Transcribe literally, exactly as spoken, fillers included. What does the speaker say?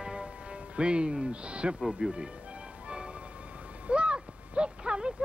Clean, simple beauty. Look, he's coming.